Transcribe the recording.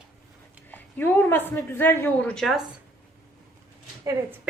Yoğurmasını güzel yoğuracağız. Evet.